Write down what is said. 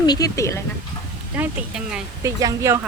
มีที่ติเลยนะ จะให้ติยังไง ติอย่างเดียวค่ะ